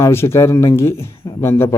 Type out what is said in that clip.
ആവശ്യക്കാരുണ്ടെങ്കിൽ ബന്ധപ്പെടാം.